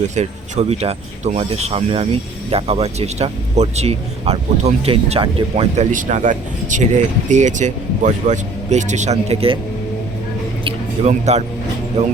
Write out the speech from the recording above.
এক্সপ্রেসের ছবিটা তোমাদের সামনে আমি দেখাবার চেষ্টা করছি। আর প্রথম ট্রেন 4:45 নাগাদ ছেড়ে দিয়েছে বজবজ স্টেশন থেকে এবং।